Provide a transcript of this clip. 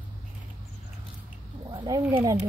What I'm gonna do